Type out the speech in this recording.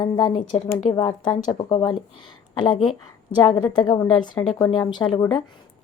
ఆనందాన్ని ఇచ్చేటువంటి వార్త అని చెప్పుకోవాలి. అలాగే జాగ్రత్తగా ఉండాల్సిన కొన్ని అంశాలు కూడా.